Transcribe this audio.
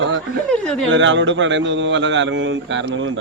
ഒരാളോട് പ്രണയം തോന്നുമ്പോൾ പല കാരണങ്ങളുണ്ട്.